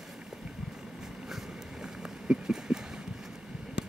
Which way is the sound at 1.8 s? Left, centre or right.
Centre.